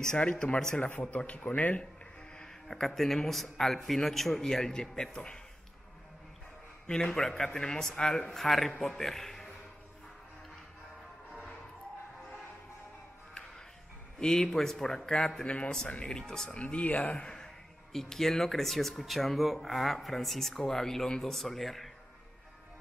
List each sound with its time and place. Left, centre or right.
0.0 s speech: centre
0.7 s speech: left
2.3 s speech: centre
6.9 s a man's voice: centre
14.2 s speech: centre
17.9 s speech: centre